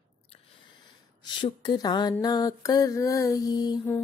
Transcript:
शुक्राना कर रही हूँ।